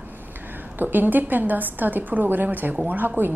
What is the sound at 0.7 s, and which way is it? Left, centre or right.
A woman's voice, right.